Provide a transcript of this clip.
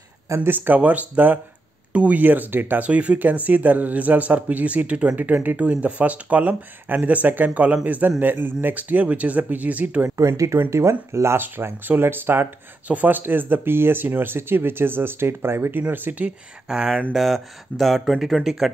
And this covers the 2 years data. So if you can see, the results are PGCET 2022 in the first column, and in the second column is the next year, which is the PGCET 2021 last rank. So let's start. So first is the PES University, which is a state private university, and the 2020 cut